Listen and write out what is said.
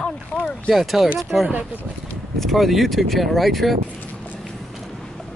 On cars. Yeah, tell her it's part of the YouTube channel, right, Trip?